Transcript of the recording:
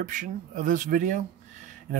Of this video. And